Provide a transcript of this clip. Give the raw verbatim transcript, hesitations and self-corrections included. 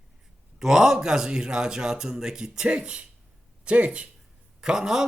Doğal gaz ihracatındaki tek tek kanal.